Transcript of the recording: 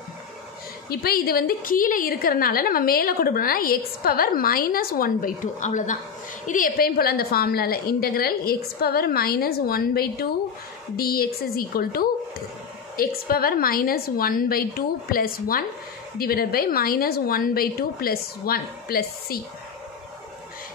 இப்போ இது வந்து கீழே இருக்கிறனால நம்ம மேலே கொண்டு போனோம்னா x power minus 1 by 2, அவ்வளோதான். இது எப்பயும் போல் அந்த ஃபார்முலாவில் integral x power minus 1 by 2 dx is equal to x power minus 1 by 2 plus 1 divided by minus 1 by 2 plus 1 plus c.